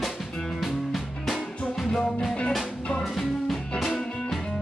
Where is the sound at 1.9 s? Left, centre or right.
Centre.